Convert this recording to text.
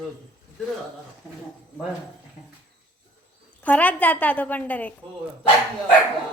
खराच जाता तो पंढरेक. हो.